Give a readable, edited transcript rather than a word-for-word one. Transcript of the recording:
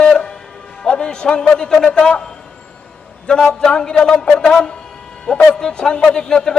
অবিসংবাদিত নেতা জনাব জাহাঙ্গীর আলম প্রধান, উপস্থিত সাংবাদিক নেতৃবৃন্দ।